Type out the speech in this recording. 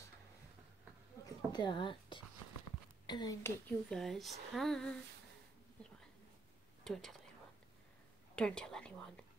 Like that. And then get you guys. Hi. Don't tell anyone. Don't tell anyone.